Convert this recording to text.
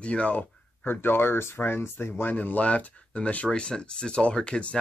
You know, her daughter's friends, they went and left. Then Sheree sits all her kids down.